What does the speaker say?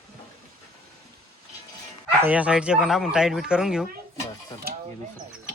आता या साईडचे पण आपण टाईट बीट करून घेऊ. बस, चल, हे दुसरं.